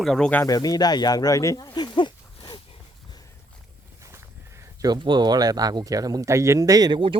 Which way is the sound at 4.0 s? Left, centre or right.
Right.